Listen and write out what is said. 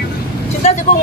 Chúng ta sẽ cùng.